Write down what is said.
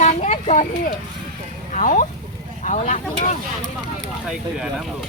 ดังแน่ตอนนี้ เอาละพี่น้อง ใส่เกลือน้ำลูก